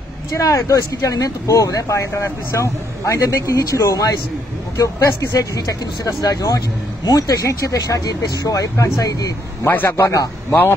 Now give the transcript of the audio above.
Tirar 2 quilos de alimento do povo, né, para entrar na exposição. Ainda bem que retirou, mas o que eu pesquisei de gente aqui no centro da cidade ontem, muita gente ia deixar de ir para esse show aí por causa disso aí de Mas agora, pagar. Uma